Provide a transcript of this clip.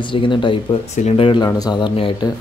വെച്ചിരിക്കുന്ന ടൈപ്പ് സിലിണ്ടറുകളിലാണ് സാധാരണയായിട്ട്.